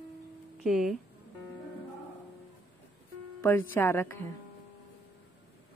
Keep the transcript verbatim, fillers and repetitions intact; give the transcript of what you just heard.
के परिचारक हैं।